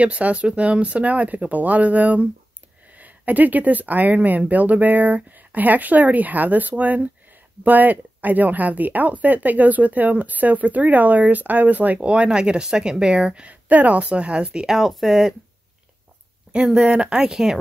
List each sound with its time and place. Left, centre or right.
0.0 s speech: right
12.0 s speech: right
13.5 s speech: right
13.9 s speech: right
14.7 s speech: centre
16.5 s a sound: centre
16.8 s speech: right
17.1 s speech: centre